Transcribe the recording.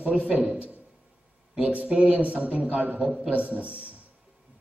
Fulfilled, you experience something called hopelessness.